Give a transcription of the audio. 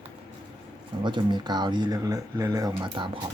มันก็จะมีกาวที่เลอะๆออกมาตามขอบ